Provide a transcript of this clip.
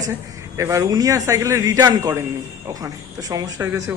এবার উনি আর সাইকেলে রিটার্ন করেননি ওখানে, তো সমস্যা হয়ে গেছে।